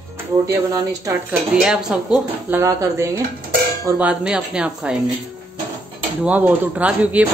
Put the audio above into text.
रोटियां बनानी स्टार्ट कर दी है, अब सबको लगा कर देंगे और बाद में अपने आप खाएंगे। धुआं बहुत उठ रहा क्योंकि ये।